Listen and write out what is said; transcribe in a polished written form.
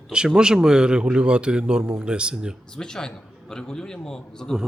Чи можемо ми регулювати норму внесення? Звичайно, регулюємо за допомогою.